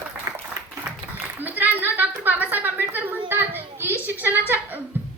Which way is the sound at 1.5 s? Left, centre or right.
Right.